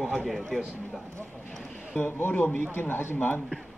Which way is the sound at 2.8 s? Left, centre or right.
Left.